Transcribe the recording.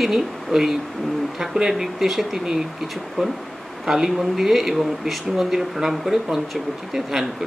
তিনি ওই ঠাকুরের নির্দেশে তিনি কিছুক্ষণ কালী মন্দিরে এবং বিষ্ণু মন্দিরে প্রণাম করে পঞ্চবটিতে ধ্যান।